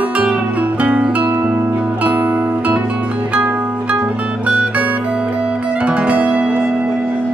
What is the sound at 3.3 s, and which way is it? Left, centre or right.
Music, right.